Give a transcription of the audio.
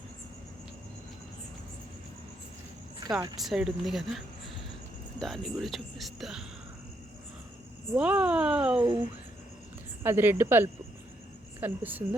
ఇంకా అటు సైడ్ ఉంది కదా, దాన్ని కూడా చూపిస్తా. వావ్, అది రెడ్ పల్పు కనిపిస్తుందా?